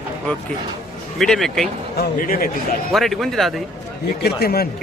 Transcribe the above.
Okay, medium आहे काही? Medium येतील. व्हरायटी कोणती दादा ही? कीर्तिमान.